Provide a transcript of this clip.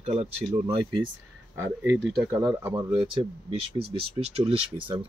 Colour ছিল 9 piece, আর এই দুইটা কালার আমার রয়েছে 20 piece, 20 piece, 40 piece. আমি